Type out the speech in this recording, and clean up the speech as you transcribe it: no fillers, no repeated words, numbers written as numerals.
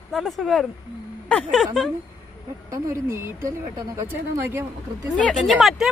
നല്ല സുഖമായിരുന്നു. പെട്ടെന്ന് ഒരു നീറ്റല് പെട്ടെന്ന് കൊച്ചേട്ടാ നോക്കിയാ കൃത്യസ്ഥലത്തല്ലേ? ഇനി മറ്റേ.